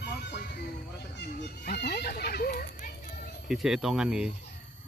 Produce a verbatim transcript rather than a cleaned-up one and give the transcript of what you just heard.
Apa iku? Ora tekan dhuwur. Iki cek hitungan iki.